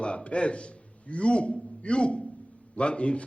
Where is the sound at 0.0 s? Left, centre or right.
Left.